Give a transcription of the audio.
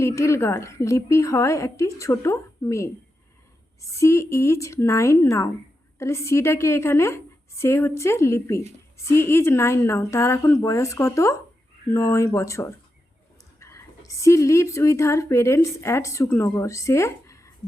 Little girl. লিপি হয় একটি ছোট মেয়ে। She is 9 now. তাহলে সিটাকে এখানে? সে হচ্ছে লিপি। She is 9 now, তার এখন বয়স কত? 9 বছর। She lives with her parents at Sukhnagar. Say.